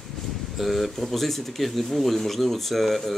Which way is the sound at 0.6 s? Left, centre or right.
Centre.